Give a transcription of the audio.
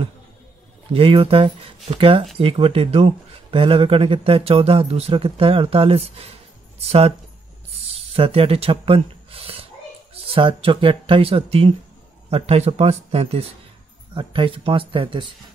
यही होता है। तो क्या 1/2, पहला विकर्ण कितना है 14, दूसरा कितना है 48, 7 7 8 56, 7 चौके 28 और 3 28 और 5 33, 28 5 33।